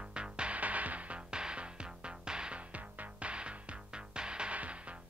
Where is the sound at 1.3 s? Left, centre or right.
Right.